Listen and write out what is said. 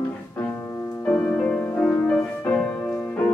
(no speech)